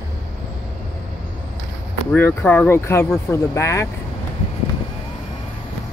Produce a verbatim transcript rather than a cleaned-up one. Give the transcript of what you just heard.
Rear cargo cover for the back.